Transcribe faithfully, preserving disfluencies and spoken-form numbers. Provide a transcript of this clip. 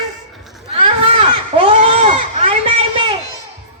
ஆஹா, ஓ, அருமை அருமை.